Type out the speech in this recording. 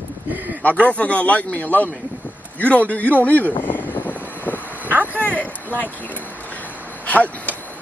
My girlfriend gonna like me and love me. You don't either. I could like you. How?